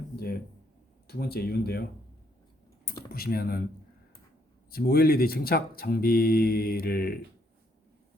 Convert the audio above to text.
이제 두 번째 이유인데요. 보시면은 지금 OLED 증착 장비를